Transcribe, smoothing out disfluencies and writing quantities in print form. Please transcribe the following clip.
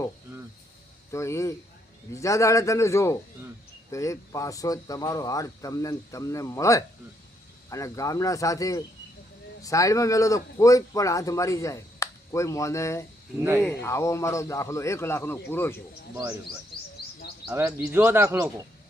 તો એ બીજા દાડે તમે જુઓ તો એ પાછો તમારો હાર તમને ને તમને મળે. અને ગામના સાથે સાઈડમાં મેલો તો કોઈ પણ હાથ મારી જાય, કોઈ મોને નહીં. આવો મારો દાખલો 1 લાખનો પૂરો છે. બરોબર. હવે બીજો દાખલો કહો.